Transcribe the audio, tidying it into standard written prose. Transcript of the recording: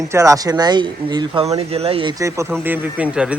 Printer আসে নাই নীলফামারী জেলায়, এইটাই প্রথম ডিএমপি প্রিন্টার।